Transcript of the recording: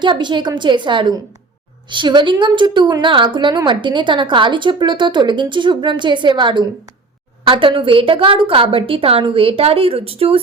అభిషేకం చేశాడు. శివలింగం చుట్టూ ఉన్న ఆకులను, మట్టిని తన కాలి చెప్పులతో తొలగించి శుభ్రం చేసేవాడు. అతను వేటగాడు కాబట్టి తాను వేటాడి రుచి చూసి.